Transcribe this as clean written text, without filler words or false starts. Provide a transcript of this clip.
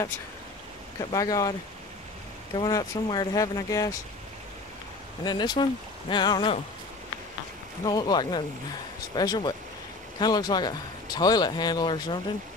Cut by God. Going up somewhere to heaven, I guess. And then this one? Yeah, I don't know. It don't look like nothing special, but kind of looks like a toilet handle or something.